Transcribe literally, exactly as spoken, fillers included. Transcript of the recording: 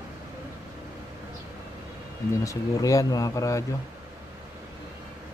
Hindi na siguro yan mga karadyo.